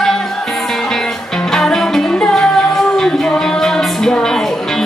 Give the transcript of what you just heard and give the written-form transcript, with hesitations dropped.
I don't wanna know what's right.